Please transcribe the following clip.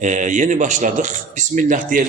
Yeni başladık. Bismillah diyelim.